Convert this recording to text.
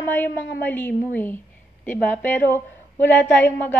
Yung mga mali mo eh. 'Di ba? Pero wala tayong